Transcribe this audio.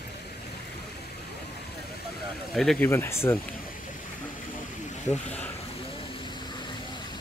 هاي كيبان حسن. شوف.